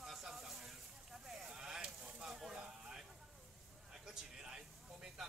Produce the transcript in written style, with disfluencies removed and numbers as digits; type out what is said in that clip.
啊，上上的，来500块来，来，阁一个来，后面。